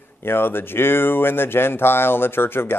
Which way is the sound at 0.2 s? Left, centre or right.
Left.